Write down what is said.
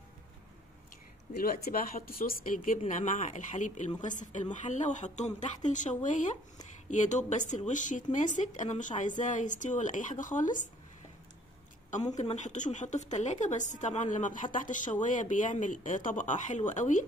دلوقتي بقى هحط صوص الجبنة مع الحليب المكثف المحلى واحطهم تحت الشوايه، يا دوب بس الوش يتماسك، أنا مش عايزاه يستوي ولا اي حاجة خالص. أو ممكن ما نحطوش ونحطه في التلاجة، بس طبعا لما بتحط تحت الشوايه بيعمل طبقه حلوة قوي.